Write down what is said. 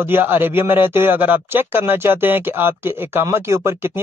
Saudi Arabia में रहते हुए अगर आप चेक करना चाहते हैं कि आपके इकामा के ऊपर कितनी